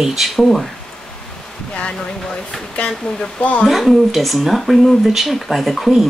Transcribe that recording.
H4. Yeah, annoying voice. You can't move your pawn. That move does not remove the check by the queen.